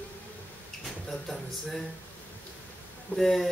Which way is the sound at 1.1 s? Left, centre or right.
Centre.